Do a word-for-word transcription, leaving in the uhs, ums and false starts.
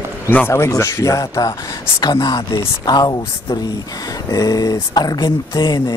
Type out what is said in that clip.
Z całego No, i za chwilę. Świata, z Kanady, z Austrii, y, z Argentyny.